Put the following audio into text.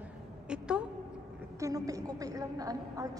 Ito, kinupi-kupi lang na ano, arch.